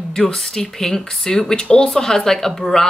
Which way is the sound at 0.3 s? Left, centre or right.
Centre.